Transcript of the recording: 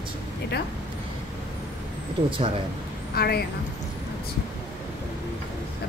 এটা? এটা হচ্ছে 2.5 আনা। 2.5 আনা, আচ্ছা।